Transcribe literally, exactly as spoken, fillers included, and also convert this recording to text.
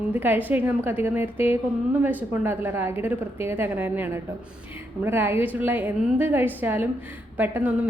ഇത് കഴിച്ച് കഴിഞ്ഞാൽ നമുക്ക് അധികം നേരത്തേക്കൊന്നും വിശപ്പുണ്ടാകത്തില്ല. റാഗിയുടെ ഒരു പ്രത്യേകത അങ്ങനെ തന്നെയാണ് കേട്ടോ. നമ്മൾ റാഗി വെച്ചിട്ടുള്ള എന്ത് കഴിച്ചാലും പെട്ടെന്നൊന്നും.